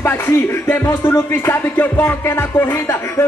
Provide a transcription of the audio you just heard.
Bati, demonstro no freestyle que eu corro que é na corrida. Eu